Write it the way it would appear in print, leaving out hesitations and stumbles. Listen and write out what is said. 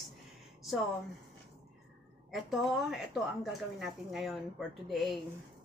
So, ito ang gagawin natin ngayon for today.